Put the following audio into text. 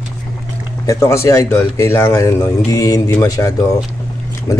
Ito kasi idol, kailangan ano, hindi masyado.